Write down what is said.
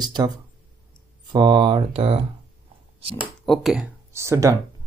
Stuff for the, okay, so done.